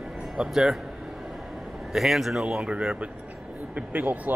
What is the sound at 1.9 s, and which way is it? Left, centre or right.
Speech, centre.